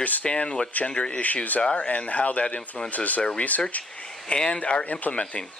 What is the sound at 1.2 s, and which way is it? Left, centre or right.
Speech, left.